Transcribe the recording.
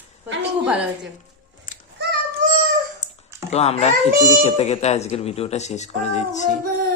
সত্যি খুব ভালো হয়েছে। তো আমরা খিচুড়ি খেতে খেতে আজকের ভিডিওটা শেষ করে দিচ্ছি।